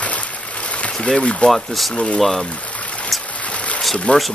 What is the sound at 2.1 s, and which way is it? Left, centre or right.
Speech, centre.